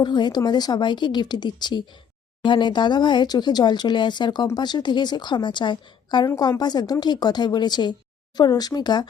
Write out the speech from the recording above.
ওর হয়ে তোমাদের সবাইকে গিফট দিচ্ছি। এখানে দাদা ভাইয়ের চোখে জল চলে আসে আর কম্পাসের থেকে সে ক্ষমা চায়, কারণ কম্পাস একদম ঠিক কথাই বলেছে। এরপর রশ্মিকা।